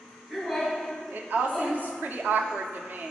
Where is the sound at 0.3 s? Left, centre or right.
Centre.